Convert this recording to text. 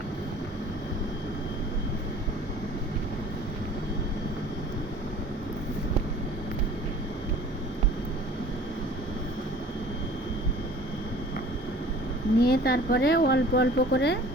নিয়ে তারপরে অল্প অল্প করে।